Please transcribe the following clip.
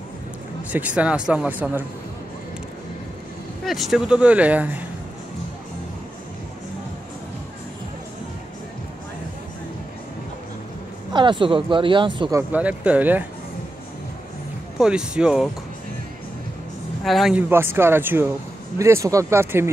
8 tane aslan var sanırım. Evet işte bu da böyle yani. Ara sokaklar, yan sokaklar hep böyle. Polis yok. Herhangi bir baskı aracı yok. Bir de sokaklar temiz.